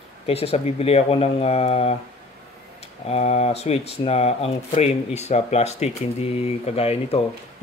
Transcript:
Kaysa sa bibili ako ng switch na ang frame is plastic, hindi kagaya nito.